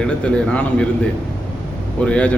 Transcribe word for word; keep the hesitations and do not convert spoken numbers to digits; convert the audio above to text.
இடத்திலே நானும் இருந்தேன் ஒரு ஏஜென்ட்.